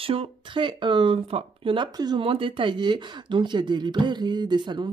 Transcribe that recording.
Très, enfin, il y en a plus ou moins détaillés. Donc il y a des librairies, des salons.